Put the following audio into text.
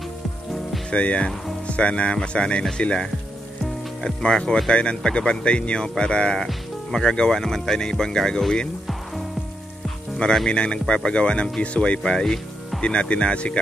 So yan, sana masanay na sila at makakuha tayo ng tagabantay nyo para makagawa naman tayo ng ibang gagawin. Marami nang nagpapagawa ng piso wifi. Hindi natin naasikaso.